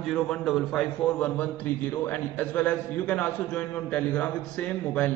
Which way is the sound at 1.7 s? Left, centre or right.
Centre.